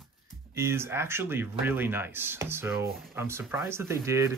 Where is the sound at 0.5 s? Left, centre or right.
Centre.